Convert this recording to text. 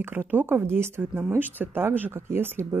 Микротоков действует на мышцы так же, как если бы